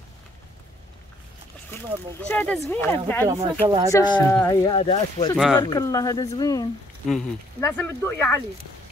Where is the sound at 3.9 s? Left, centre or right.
Centre.